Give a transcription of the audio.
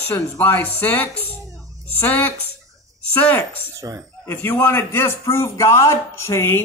By 6, 6, 6. That's right. If you want to disprove God, change.